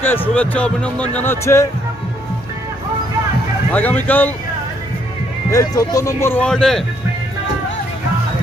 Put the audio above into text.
শুভেচ্ছা অভিনন্দন জানাচ্ছে। আগামীকাল এই 14 নম্বর ওয়ার্ডে।